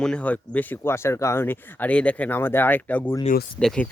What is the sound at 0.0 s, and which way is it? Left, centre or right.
Speech, centre.